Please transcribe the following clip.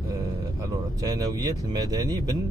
Allora ثانوية المدني بن.